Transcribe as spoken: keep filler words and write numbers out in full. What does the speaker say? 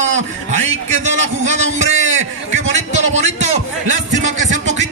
Ahí quedó la jugada, hombre. Qué bonito lo bonito. Lástima que sea un poquito.